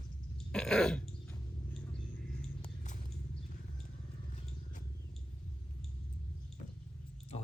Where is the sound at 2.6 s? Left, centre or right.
Left.